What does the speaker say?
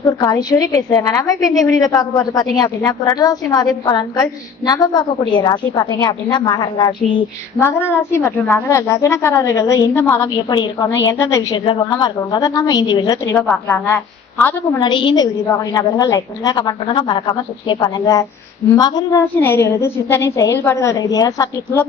காளீஸ்வரி பேசுறாங்க. நம்ம இப்ப இந்த வீடியோல பார்க்க போறது பாத்தீங்க அப்படின்னா புரட்டாசி மாத பலன்கள். நம்ம பார்க்கக்கூடிய ராசி பாத்தீங்க அப்படின்னா மகர ராசி. மகர ராசி மற்றும் மகர லக்னக்காரர்கள் இந்த மாதம் எப்படி இருக்கணும், எந்தெந்த விஷயத்துல கவனமா இருக்கணுங்கிறத நம்ம இந்த வீடியோல தெளிவா பார்க்கலாங்க. அதுக்கு முன்னாடி இந்த வீடியோ பார்க்கக்கூடிய நபர்கள் லைக் பண்ணுங்க, கமெண்ட் பண்ணுங்க, மறக்காம சப்ஸ்கிரைப் பண்ணுங்க. மகர ராசி நேயர்களுக்கு சிந்தனை செயல்பாடுகள் ரீதியாக சற்று குழப்பம்.